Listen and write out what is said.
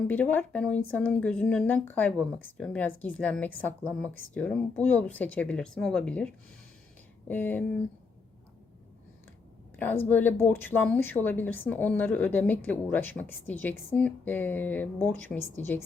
Biri var. Ben o insanın gözünün önünden kaybolmak istiyorum. Biraz gizlenmek, saklanmak istiyorum. Bu yolu seçebilirsin, olabilir. Biraz böyle borçlanmış olabilirsin. Onları ödemekle uğraşmak isteyeceksin. Borç mu isteyeceksin?